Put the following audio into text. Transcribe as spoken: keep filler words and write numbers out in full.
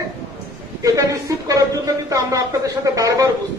এটা নিশ্চিত করার জন্য কিন্তু আমরা আপনাদের সাথে বারবার বলছি।